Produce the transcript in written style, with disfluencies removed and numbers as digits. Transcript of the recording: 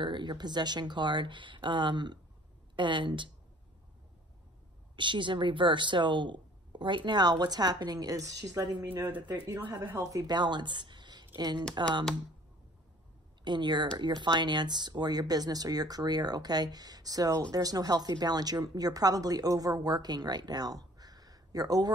Your possession card, and she's in reverse. So right now what's happening is she's letting me know that you don't have a healthy balance in your finance or your business or your career, okay? So there's no healthy balance. You're probably overworking right now. You're